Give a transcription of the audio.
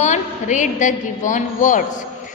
Read the given words.